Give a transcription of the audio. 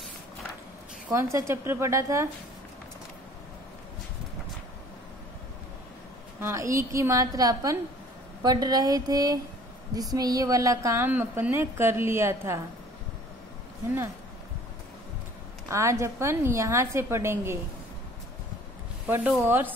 कौन सा चैप्टर पढ़ा था? हाँ, ई की मात्रा अपन पढ़ रहे थे, जिसमें ये वाला काम अपन ने कर लिया था, है ना। आज अपन यहाँ से पढ़ेंगे। पढ़ो और।